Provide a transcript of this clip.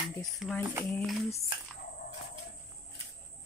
This one is